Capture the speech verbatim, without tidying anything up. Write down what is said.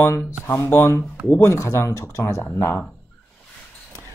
삼 번, 오 번이 가장 적정하지 않나.